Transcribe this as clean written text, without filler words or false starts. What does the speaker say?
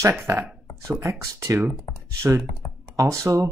Check that. So x2 should also